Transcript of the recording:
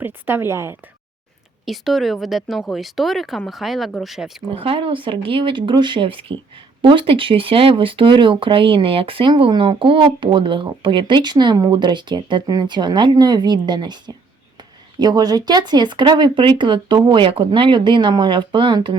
представляет історію видатного історика Михайла Грушевського. Михайло Сергійович Грушевський – постать, що сяє в історії України як символ наукового подвигу, політичної мудрості та національної відданості. Його життя – це яскравий приклад того, як одна людина може вплинути.